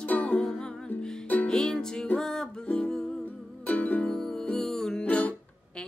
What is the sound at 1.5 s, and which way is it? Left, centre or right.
Music, centre.